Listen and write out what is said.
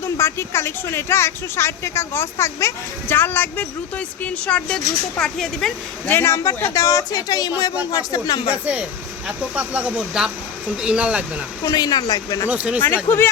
একদম batik collection এটা 160 টাকা গজ থাকবে। যার লাগবে দ্রুত স্ক্রিনশট দিয়ে দ্রুত পাঠিয়ে দিবেন। যে নাম্বারটা দেওয়া আছে এটা ইমো এবং হোয়াটসঅ্যাপ নাম্বার। ঠিক আছে, এত পাতলা কাপড়, ডাব কিন্তু ইনার লাগবে না, কোনো ইনার লাগবে না, কোনো সেমিস লাগবে। মানে খুবই।